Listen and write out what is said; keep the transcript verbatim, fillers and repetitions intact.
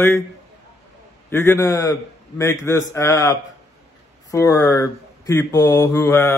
You're gonna make this app for people who have